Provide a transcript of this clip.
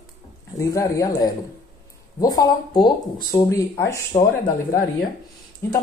Livraria Lello. Vou falar um pouco sobre a história da livraria e também